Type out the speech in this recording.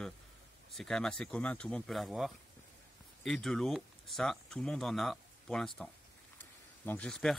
C'est quand même assez commun, tout le monde peut l'avoir. Et de l'eau, ça, tout le monde en a pour l'instant. Donc j'espère